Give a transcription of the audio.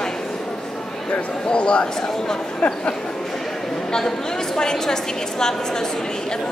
There's a whole lot. There's a whole lot. Now the blue is quite interesting. It's lapis lazuli.